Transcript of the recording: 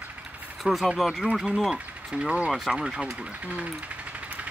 醋炒不到这种程度，葱油啊，香味炒不出来。嗯。